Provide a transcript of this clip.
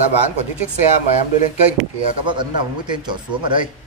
Giá bán của những chiếc xe mà em đưa lên kênh thì các bác ấn vào mũi tên trỏ xuống ở đây.